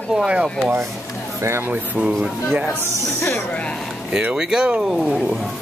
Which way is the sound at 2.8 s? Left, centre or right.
Left.